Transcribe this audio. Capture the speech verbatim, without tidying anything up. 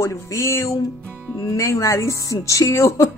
Olho viu, nem o nariz sentiu.